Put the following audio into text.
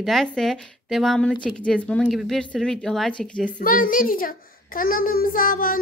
Giderse devamını çekeceğiz. Bunun gibi bir sürü videolar çekeceğiz sizin için. Ben ne diyeceğim? Kanalımıza abone